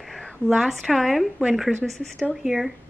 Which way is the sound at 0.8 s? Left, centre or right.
Centre.